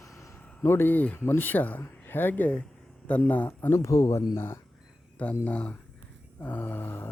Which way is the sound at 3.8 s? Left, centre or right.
Left.